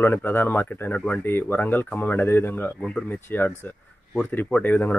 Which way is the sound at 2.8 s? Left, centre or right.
Centre.